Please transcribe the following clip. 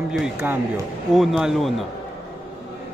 Cambio y cambio, uno al uno.